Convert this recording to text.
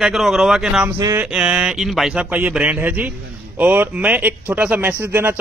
Agro Agroha के नाम से इन भाई साहब का ये ब्रांड है जी। और मैं एक छोटा सा मैसेज देना।